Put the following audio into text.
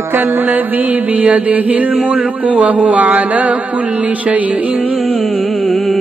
الذي بيده الملك وهو على كل شيء.